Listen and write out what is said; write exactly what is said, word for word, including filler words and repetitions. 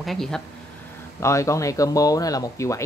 Khác gì hết. Rồi con này combo nó là một triệu bảy.